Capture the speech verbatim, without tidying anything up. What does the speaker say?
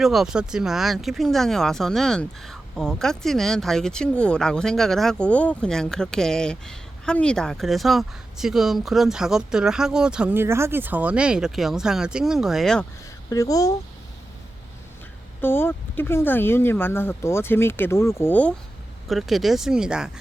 필요가 없었지만 keeping장에 와서는 어, 깍지는 다육이 친구라고 생각을 하고 그냥 그렇게 합니다. 그래서 지금 그런 작업들을 하고 정리를 하기 전에 이렇게 영상을 찍는 거예요. 그리고 또 keeping장 이웃님 만나서 또 재미있게 놀고 그렇게도 했습니다.